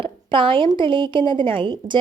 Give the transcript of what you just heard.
പ്രായം തെളിയിക്കുന്നതിനായി.